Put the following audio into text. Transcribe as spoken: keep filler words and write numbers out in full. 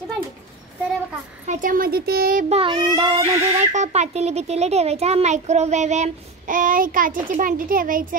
भांडी. तर हे बघा, ह्याच्यामध्ये ते भांड म्हणजे नाही का पातेले बितेले ठेवायचे. हा मायक्रोवेव्ह आहे, अं, हे काचेची भांडी ठेवायचं.